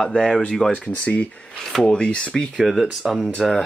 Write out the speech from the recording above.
There, as you guys can see, for the speaker that's under